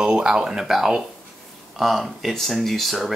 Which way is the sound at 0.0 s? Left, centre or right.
Centre.